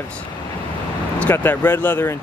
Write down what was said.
It's got that red leather